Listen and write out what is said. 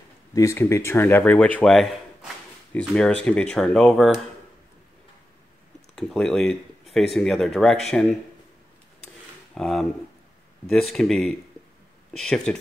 These can be turned every which way. These mirrors can be turned over, completely facing the other direction. This can be shifted.